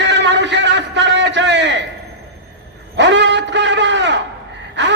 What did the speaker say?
মানুষের আস্থা রয়েছে। অনুরোধ করব।